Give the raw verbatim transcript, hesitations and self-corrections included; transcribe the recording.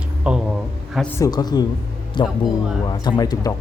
อ๋อฮัตสึก็คือดอกบัวทำไมถึงดอก